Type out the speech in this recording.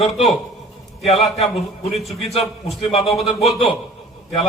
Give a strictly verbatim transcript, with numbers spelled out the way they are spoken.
करतो त्याला, त्या मु- कुणी चुकीचं मुस्लिम बांधवाबद्दल बोलतो त्याला.